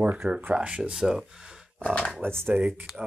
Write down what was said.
Worker crashes. So let's take